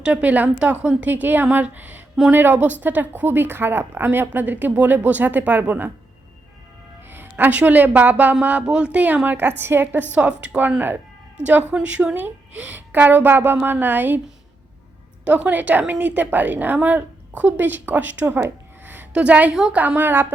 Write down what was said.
পেলাম তখন থেকেই আমার মনের অবস্থাটা খুবই খারাপ, আমি আপনাদেরকে বলে বোঝাতে পারবো না। আসলে বাবা মা বলতেই আমার কাছে একটা সফট কর্নার। যখন শুনি কারো বাবা মা নাই, তখন এটা আমি নিতে পারি না, আমার খুব বেশি কষ্ট হয়। তো যাই হোক, আমার।